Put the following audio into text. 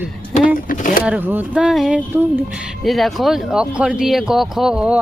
হ্যাঁ, প্যার হোতা হ্যাঁ তো। এই দেখো অক্ষর দিয়ে ক খ অ।